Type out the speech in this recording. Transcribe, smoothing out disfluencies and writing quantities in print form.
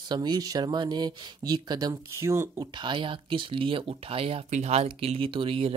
समीर शर्मा ने ये कदम क्यों उठाया, किस लिए उठाया, फिलहाल के लिए तो ये।